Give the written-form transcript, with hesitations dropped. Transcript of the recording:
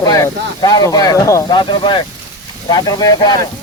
रुपये, 6 रुपये, 7 रुपये, 7 रुपये एक बार.